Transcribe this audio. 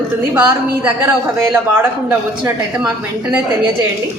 వారు మీ దగ్గర ఒకవేళ వాడకుండా వచ్చినట్టయితే మాకు వెంటనే తెలియజేయండి.